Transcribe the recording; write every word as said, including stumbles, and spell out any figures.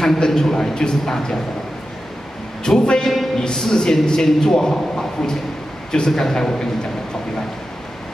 刊登出来就是大家的了，除非你事先先做好保护权，就是刚才我跟你讲的 copyright。